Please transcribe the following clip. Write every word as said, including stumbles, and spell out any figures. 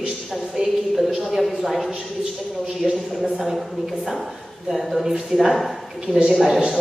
Isto, portanto, foi a equipa dos audiovisuais dos Serviços de Tecnologias de Informação e Comunicação da, da Universidade, que aqui nas imagens estão.